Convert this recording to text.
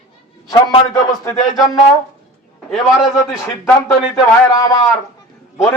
সম্মানিত উপস্থিতি, এই জন্য এবারে যদি সিদ্ধান্ত নিতে ভাইয়েরা আমার।